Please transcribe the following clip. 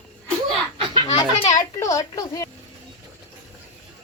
આ છે ને આટલું આટલું.